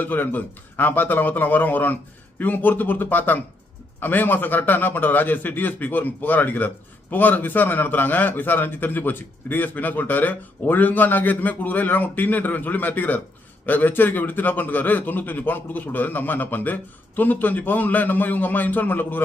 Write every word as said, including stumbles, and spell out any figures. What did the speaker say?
சொல்லி அனுப்புது. ஆ பார்த்தலாம் பார்த்தலாம் வரோம் வரோம். இவங்க பொறுத்து பொறுத்து பார்த்தாங்க. மே மாசம் கரெக்டா என்ன பண்றாரு ராஜேஷ், டிஎஸ்பிக்கு ஒரு புகார் அடிக்கிறார். புகார் விசாரணை நடத்துறாங்க. விசாரணை நடத்தி தெரிஞ்சு போச்சு. டிஎஸ்பி என்ன சொல்லிட்டாரு, ஒழுங்கா நகை எதுவுமே கொடுக்குற இல்லைன்னா டீனேட்டர் சொல்லி மிரட்டுகிறார். எச்சரிக்கை விடுத்து என்ன பண்றாரு, தொண்ணூத்தஞ்சு பவுன் கொடுக்க சொல்றாரு. இந்த அம்மா என்ன பண்ணுது, தொண்ணூத்தஞ்சு பவுன்ல நம்ம இவங்க அம்மா இன்ஸ்டால்மெண்ட்ல கொடுக்குற.